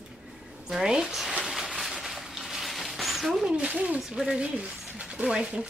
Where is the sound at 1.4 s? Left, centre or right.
Centre.